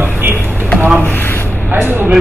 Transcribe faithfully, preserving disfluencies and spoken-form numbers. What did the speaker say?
Um, I had a little bit.